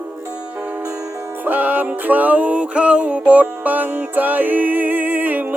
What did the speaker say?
ความเคล้าเข้าบทบังใจ